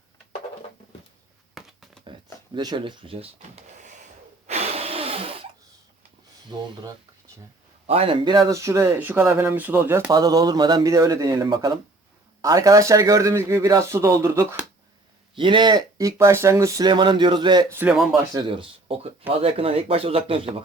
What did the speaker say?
Evet. Bir de şöyle üfleyeceğiz. Doldurak içine. Aynen, biraz da şuraya şu kadar falan bir su dolduracağız. Fazla doldurmadan bir de öyle deneyelim bakalım. Arkadaşlar, gördüğümüz gibi biraz su doldurduk. Yine ilk başlangıç Süleyman'ın diyoruz ve Süleyman başla diyoruz. O fazla yakından, ilk başta uzaktan üfle bakalım.